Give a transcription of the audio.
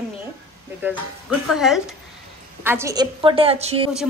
ନିଏ, because good for health. ଆଜି ଏପଟେ ଅଛି ହେଉଛି।